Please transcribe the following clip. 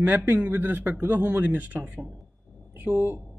Mapping with respect to the homogeneous transform. So